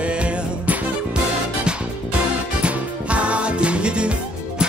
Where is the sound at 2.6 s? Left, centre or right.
Right.